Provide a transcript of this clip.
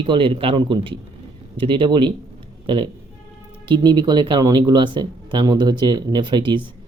বিকলের কারণ কোনটি? যদি এটা বলি তাহলে কিডনি বিকলের কারণ অনেকগুলো আছে, তার মধ্যে হচ্ছে নেফ্রাইটিস।